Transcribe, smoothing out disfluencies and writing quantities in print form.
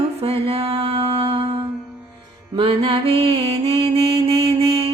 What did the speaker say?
ಫಲ. ಮನವೇ ನೆನೆ ನೆನೆ.